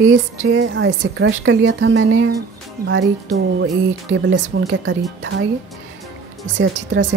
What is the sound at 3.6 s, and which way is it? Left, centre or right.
A woman's voice, right.